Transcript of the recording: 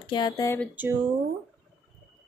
क्या आता है बच्चों?